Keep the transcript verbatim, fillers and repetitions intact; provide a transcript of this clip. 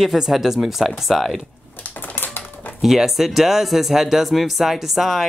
If his head does move side to side. Yes, it does. His head does move side to side.